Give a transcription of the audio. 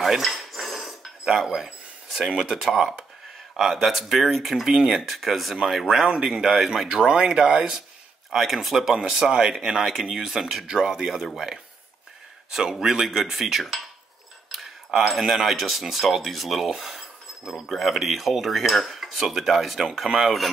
That way. Same with the top. That's very convenient because my rounding dies, my drawing dies, I can flip on the side and I can use them to draw the other way. So really good feature. And then I just installed these little gravity holder here so the dies don't come out. And